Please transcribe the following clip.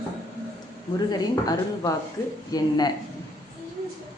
முருகரின் அருள்வாக்கு என்ன?